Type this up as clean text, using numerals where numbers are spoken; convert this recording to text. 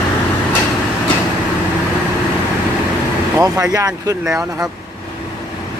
อ๋อไฟย่านขึ้นแล้วนะครับ